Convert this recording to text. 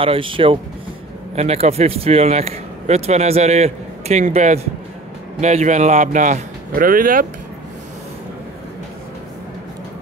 Ára is jó ennek a fifth wheelnek. 50 ezerért, king bed, 40 lábnál rövidebb.